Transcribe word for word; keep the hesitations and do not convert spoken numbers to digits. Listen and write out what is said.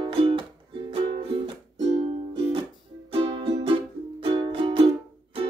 (no speech)